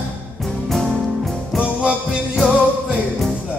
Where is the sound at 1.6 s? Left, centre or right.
Right.